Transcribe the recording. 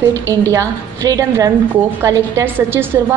Fit India freedom run को collector Sachin Surwal